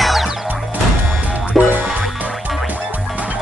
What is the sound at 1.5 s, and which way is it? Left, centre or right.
Music, right.